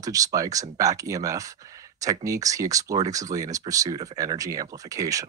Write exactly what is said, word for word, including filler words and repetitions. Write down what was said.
Spikes and back E M F, techniques he explored extensively in his pursuit of energy amplification.